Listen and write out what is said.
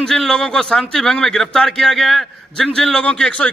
जिन लोगों को शांति भंग में गिरफ्तार किया गया है, जिन जिन लोगों की 100।